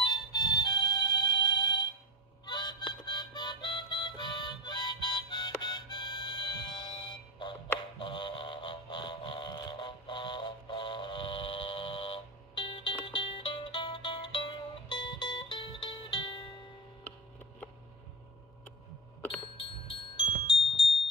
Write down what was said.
(no speech)